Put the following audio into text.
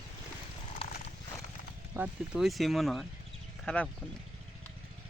বাড়তি তো হইছে মনে হয়, খারাপ কোনো।